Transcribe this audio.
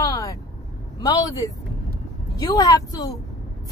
Moses, you have to